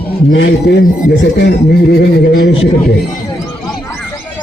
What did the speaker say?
4 ಎಸೆತ 3 ರನ್ಗಳ ಅವಶ್ಯಕತೆ.